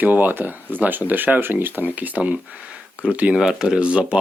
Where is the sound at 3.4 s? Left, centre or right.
Centre.